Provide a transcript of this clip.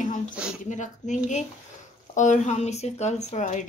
हम फ्रिज में रख देंगे और हम इसे कल फ्राइडे।